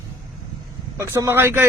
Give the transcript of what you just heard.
Pag sumakay kayo,